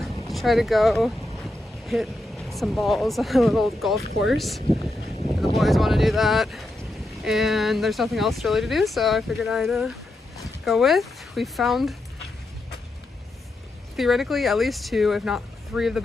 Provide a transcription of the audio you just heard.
Try to go hit some balls on a little golf course. The boys want to do that, and there's nothing else really to do, so I figured I'd go with. We found theoretically at least two, if not three of the